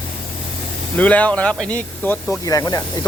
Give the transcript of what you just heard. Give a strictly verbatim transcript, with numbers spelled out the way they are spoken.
รื้อแล้วนะครับไอ้นี่ตัวตัวกี่แรงวะเนี่ยไอ้